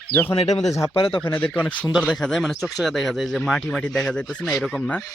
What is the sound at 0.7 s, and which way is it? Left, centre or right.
Speech, left.